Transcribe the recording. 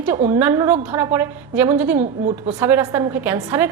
অন্যান্য রোগ ধরা পড়ে, যেমন যদি প্রস্রাবের রাস্তার মুখে ক্যান্সারের।